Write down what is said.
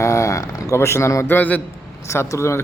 গবেষণার মাধ্যমে যে ছাত্রদের মধ্যে।